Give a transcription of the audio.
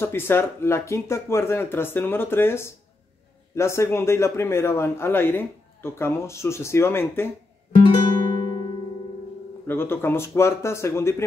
A pisar la quinta cuerda en el traste número 3, la segunda y la primera van al aire, tocamos sucesivamente, luego tocamos cuarta, segunda y primera.